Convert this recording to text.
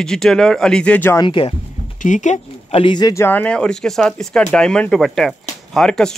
Digital और अलीज़े जान का है, ठीक है, अलीज़े जान है और इसके साथ इसका डायमंड दुपट्टा है। हर कस्टमर।